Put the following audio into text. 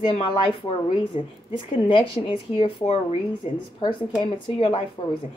In my life for a reason. This connection is here for a reason. This person came into your life for a reason.